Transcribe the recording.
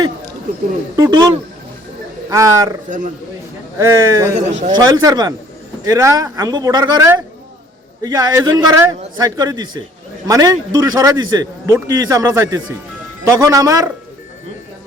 টুটুল আর Sohel chairman, এরা আমগো border করে ইয়া এজেন্ট করে সাইড করে দিছে, মানে দূরে সরাই দিছে। ভোট কি হয়েছে আমরা চাইতেছি। তখন আমার।